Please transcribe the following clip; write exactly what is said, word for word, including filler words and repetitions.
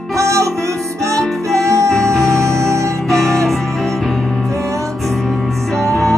How the smoke thinned as it danced inside.